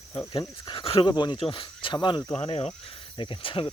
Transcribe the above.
그러고 보니 좀 자만을 또 하네요. 예, 괜찮은.